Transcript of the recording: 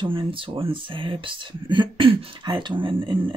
Zu uns selbst, Haltungen in